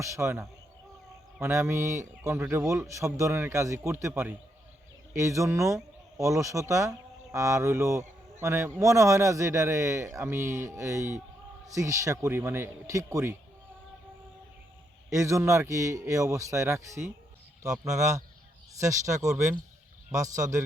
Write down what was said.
হয় না, মানে আমি কমফোর্টেবল সব ধরনের কাজই করতে পারি। এই জন্য অলসতা আর হইলো মানে মনে হয় না যে এটারে আমি এই চিকিৎসা করি, মানে ঠিক করি, এই জন্য আর কি এই অবস্থায় রাখছি। তো আপনারা চেষ্টা করবেন বাচ্চাদের।